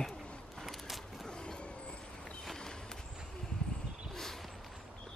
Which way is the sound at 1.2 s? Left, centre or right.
Left.